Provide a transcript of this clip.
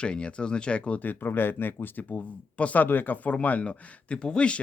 Це означає, коли ти відправляють на якусь типу посаду, яка формально типу вища.